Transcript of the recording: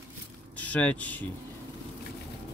Trzeci.